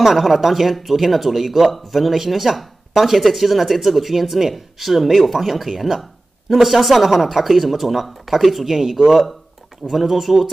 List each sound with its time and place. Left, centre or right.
0.0 s speech: centre